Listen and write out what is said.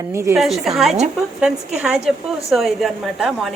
అన్నీ ఫ్రెండ్స్కి హాయ్ చెప్పు, ఫ్రెండ్స్కి హాయ్ చెప్పు. సో ఇది అనమాట మార్నింగ్.